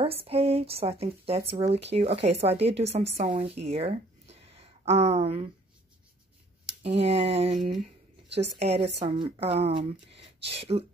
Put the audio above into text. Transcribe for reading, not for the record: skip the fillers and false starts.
First page, so I think that's really cute. Okay, so I did do some sewing here. And just added some